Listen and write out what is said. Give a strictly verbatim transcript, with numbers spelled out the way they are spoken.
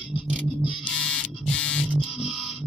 (no speech)